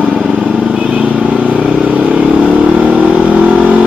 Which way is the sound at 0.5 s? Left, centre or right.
Right.